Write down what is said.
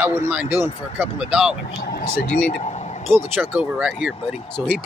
I wouldn't mind doing for a couple of dollars. I said, you need to pull the truck over right here, buddy. So he